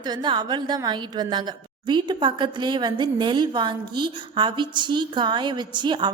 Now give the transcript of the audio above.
வந்து அவல் தான் வாங்கிட்டு வந்தாங்க. வீட்டு பக்கத்துலேயே வந்து நெல் வாங்கி அவிச்சு காய வச்சு.